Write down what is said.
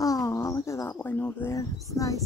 Oh, look at that one over there. It's nice.